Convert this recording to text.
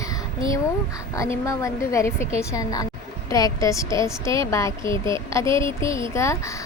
ನೀವು ನಿಮ್ಮ ಒಂದು ವೆರಿಫಿಕೇಷನ್ ಟ್ರ್ಯಾಕ್ ಅಷ್ಟೇ ಬಾಕಿ ಇದೆ. ಅದೇ ರೀತಿ ಈಗ.